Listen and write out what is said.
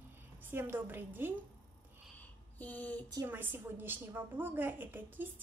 Всем добрый день! И тема сегодняшнего блога – это кисть.